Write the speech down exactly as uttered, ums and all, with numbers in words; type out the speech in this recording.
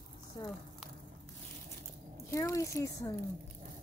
So here we see some.